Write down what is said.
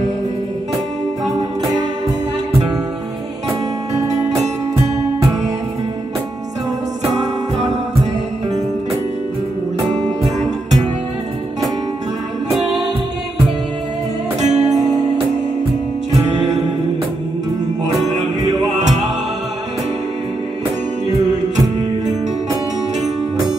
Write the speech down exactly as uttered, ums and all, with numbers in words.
Bóng cá đang mê, em dấu son con mềm, đủ lòng lại quên mà nhớ đêm đêm. Chuyện một lần yêu ai như chuyện.